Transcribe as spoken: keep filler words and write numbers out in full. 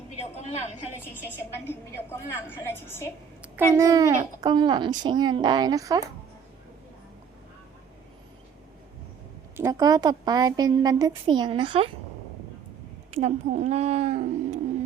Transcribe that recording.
วิดีโอกล้องหลังฮัลโหลเช็คเช็คเช็คบันทึกวิดีโอกล้องหลังฮัลโหลเช็คเช็ค กล้องหน้ากล้องหลังใช้งานได้นะคะ แล้วก็ต่อไปเป็นบันทึกเสียงนะคะ ลำโพงล่าง